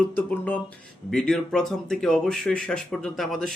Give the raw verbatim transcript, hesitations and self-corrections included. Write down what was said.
গুরুত্বপূর্ণ। ভিডিওর প্রথম থেকে অবশ্যই শেষ পর্যন্ত আমাদের।